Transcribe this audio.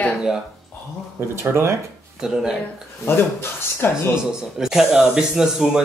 Yeah. With a turtleneck? Turtleneck. あ、でも確かに。そうそうそう。Businesswoman.